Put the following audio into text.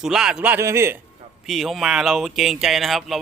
สุราษฎร์ใช่ไหมพี่ พี่เขามาเราเกรงใจนะครับเรา